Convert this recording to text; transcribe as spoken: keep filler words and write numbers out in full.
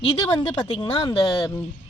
இது வந்து பார்த்திங்கன்னா அந்த.